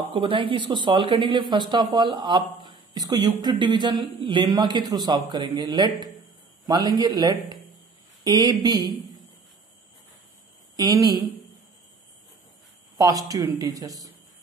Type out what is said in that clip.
आपको बताएं कि इसको सॉल्व करने के लिए first of all आप इसको Euclid division lemma के थ्रू सॉल्व करेंगे। लेट मान लेंगे let a be any positive integers.